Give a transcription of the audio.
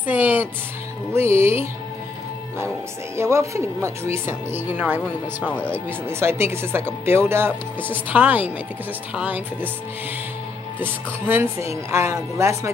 Recently, I won't say, yeah, well, pretty much recently, you know, I won't even smell it like recently. So I think it's just like a build up. It's just time. I think it's just time for this cleansing. The last time I